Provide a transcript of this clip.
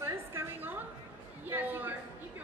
Going on? Yes, if you